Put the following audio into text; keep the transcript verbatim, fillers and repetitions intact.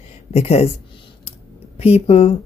Because people